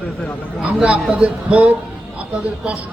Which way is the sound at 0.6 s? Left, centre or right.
Centre.